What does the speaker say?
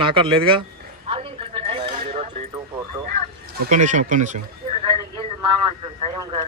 నాకాడ లేదుగా. 903242. ఒక్క నిమిషం, ఒక్క నిమిషం.